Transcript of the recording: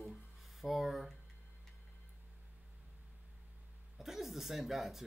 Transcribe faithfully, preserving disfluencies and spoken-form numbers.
Far. I think this is the same guy too.